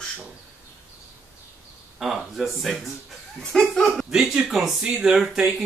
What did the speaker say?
Ah, just sex. Did you consider taking